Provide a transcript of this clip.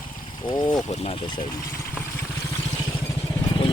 โอ้ เพิ่นมาแต่ไสนี่